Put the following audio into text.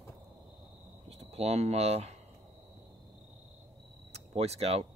Just a plum Boy Scout.